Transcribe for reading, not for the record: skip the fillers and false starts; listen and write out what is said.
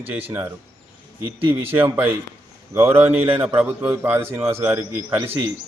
చేసినారు. ఇట్టి విషయంపై గౌరవనీయులైన ప్రభుత్వ ఆది శ్రీనివాస్ గారికి కలిసి.